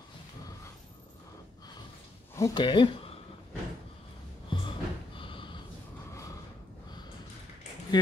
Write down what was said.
Okei.